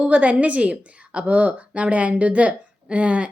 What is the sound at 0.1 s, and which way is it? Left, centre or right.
A woman's voice, right.